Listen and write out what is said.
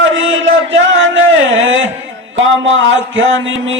लक्षणे, कामाख्या निमी।